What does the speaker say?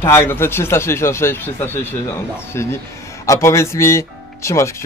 Tak, no to 366, 366 dni. A powiedz mi, trzymasz kciuki.